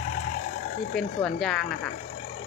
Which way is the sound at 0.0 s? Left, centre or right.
Left.